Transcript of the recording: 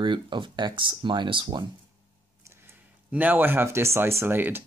Root of x minus 1. Now I have this isolated.